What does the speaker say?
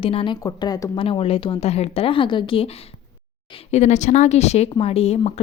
ದಿನಾನೇ ಕೊಟ್ಟರೆ ತುಂಬಾ ಒಳ್ಳೆಯದು ಅಂತ ಹೇಳ್ತಾರೆ. ಹಾಗಾಗಿ ಇದನ್ನು ಚೆನ್ನಾಗಿ ಶೇಕ್ ಮಾಡಿ ಮಕ್ಕಳಿಗೆ.